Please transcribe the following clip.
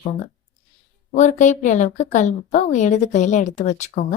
ஒரு கைப்பிடி அளவுக்கு கல் உப்பை உங்கள் இடது கையில் எடுத்து வச்சுக்கோங்க.